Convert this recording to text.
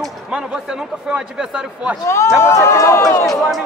Mano, você nunca foi um adversário forte. É você que não pesquisou a minha.